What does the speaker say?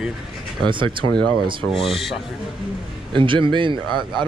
That's like $20 for one. And Jim Beam, I